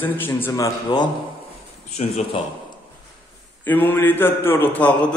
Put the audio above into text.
İkinci mərtəbə olan üçüncü otağı. Ümumilikdə 4 otaqlıdır.